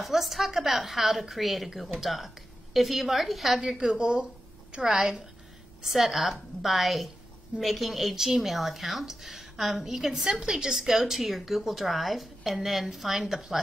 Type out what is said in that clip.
Let's talk about how to create a Google Doc. If you already have your Google Drive set up by making a Gmail account, you can simply just go to your Google Drive and then find the plus.